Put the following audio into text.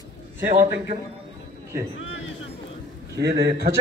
Sen oting kim? Kel. Kel, qocha.